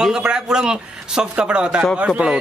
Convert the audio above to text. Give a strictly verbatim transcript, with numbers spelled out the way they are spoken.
कपड़ा है, पूरा सॉफ्ट कपड़ा होता है। सॉफ्ट कपड़ा।